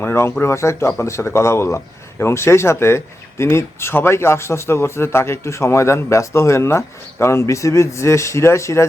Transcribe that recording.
মানে রংপুরের ভাষায় একটু আপনাদের সাথে কথা বললাম। এবং সেই সাথে তিনি সবাইকে আশ্বস্ত করছে যে তাকে একটু সময় দেন, ব্যস্ত হয়েন না, কারণ বিসিবির যে শিরায় শিরায়।